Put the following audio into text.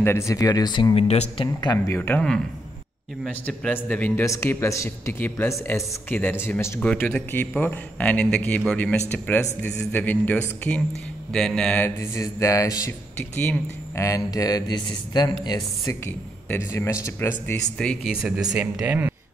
That is, if you are using Windows 10 computer, you must press the Windows key plus Shift key plus S key. That is, you must go to the keyboard, and in the keyboard you must press, this is the Windows key, then this is the Shift key, and this is the S key. That is, you must press these three keys at the same time.